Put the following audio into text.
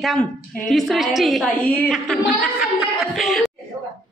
थांब, ही सृष्टी. ताई. तुम्हाला संध्याकाळ.